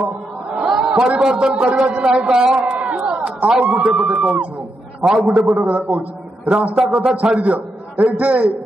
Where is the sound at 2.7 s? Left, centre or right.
Right.